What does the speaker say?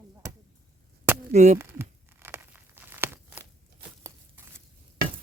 อึบ